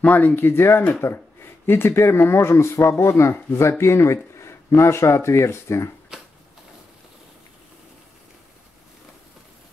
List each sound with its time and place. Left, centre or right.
0.0 s speech: left
0.4 s speech: left
6.1 s a sound: centre